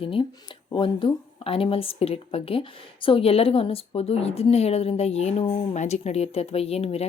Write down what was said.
ಒಂದು animal spirit ಬಗ್ಗೆ. So ಎಲ್ಲರಿಗೂ ಅನ್ನಿಸ್ಬೋದು, ಇದನ್ನು ಹೇಳೋದ್ರಿಂದ ಏನು ಮ್ಯಾಜಿಕ್ ನಡೆಯುತ್ತೆ ಅಥವಾ ಏನು.